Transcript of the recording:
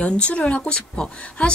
연출을 하고 싶어.